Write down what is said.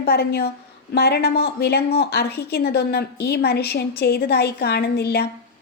പറഞ്ഞു, മരണമോ വിലങ്ങോ അർഹിക്കുന്നതൊന്നും ഈ മനുഷ്യൻ ചെയ്തതായി കാണുന്നില്ല.